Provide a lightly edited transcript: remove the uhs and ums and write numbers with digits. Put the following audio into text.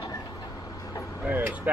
There.